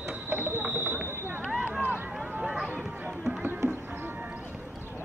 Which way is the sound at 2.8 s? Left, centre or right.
Centre.